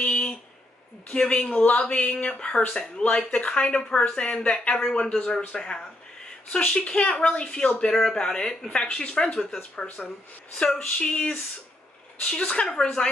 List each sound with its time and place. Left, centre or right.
0.0 s a sound: left
1.1 s speech: centre
2.3 s speech: centre
7.8 s speech: centre